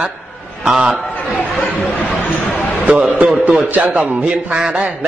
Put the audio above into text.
អត់ទោះចឹងក៏មិនហ៊ានថាដែរ។